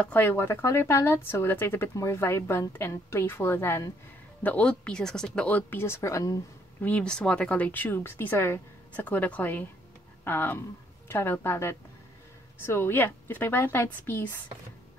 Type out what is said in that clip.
Koi watercolor palette, so that's a bit more vibrant and playful than the old pieces, because like the old pieces were on Reeves watercolor tubes. These are Sakura Koi travel palette. So yeah, it's my Valentine's piece.